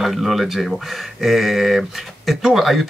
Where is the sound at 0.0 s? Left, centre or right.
Centre.